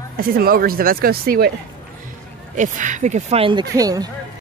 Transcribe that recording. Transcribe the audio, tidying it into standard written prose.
I see some ogres and stuff. Let's go see if we can find the king.